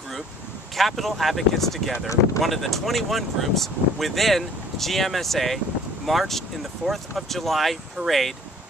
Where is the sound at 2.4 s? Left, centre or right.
Centre.